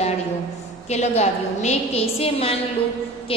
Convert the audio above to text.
કે લગાવ્યો. મેં કૈસે માન લૂં કે